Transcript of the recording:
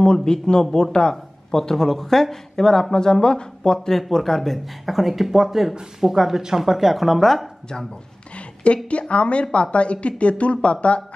বিত্ন, বোটা, পত্রফলক। ওকে, এবার আপনার জানবো পত্রের প্রকারভেদ। এখন একটি পত্রের প্রকারভেদ সম্পর্কে এখন আমরা জানবো। একটি আমের পাতা, একটি তেঁতুল পাতা।